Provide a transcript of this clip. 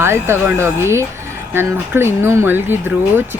ಹಾಲು ತಗೊಂಡೋಗಿ, ನನ್ನ ಮಕ್ಕಳು ಇನ್ನೂ ಮಲಗಿದ್ರು.